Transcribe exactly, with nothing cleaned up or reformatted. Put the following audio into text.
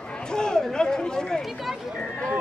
Two, no, twenty-three.